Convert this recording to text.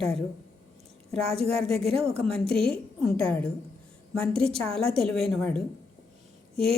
రాజుగారి దగ్గర ఒక మంత్రి ఉంటాడు. మంత్రి చాలా తెలివైనవాడు. ఏ